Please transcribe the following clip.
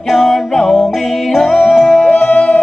Your Romeo.